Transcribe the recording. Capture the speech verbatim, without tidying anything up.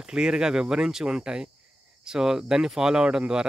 క్లియర్గా వివరించి ఉంటాయి. సో దాన్ని ఫాలో అవడం ద్వారా.